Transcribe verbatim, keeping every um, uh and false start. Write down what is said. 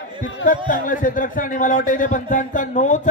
तितकंच चांगलं क्षेत्ररक्षण आणि मला वाटतं इथे पंचांचा नोच.